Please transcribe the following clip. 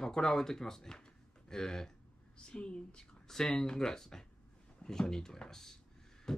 まあ、これは置いときますね。 1000円近く。 1000円ぐらいですね。非常にいいと思います。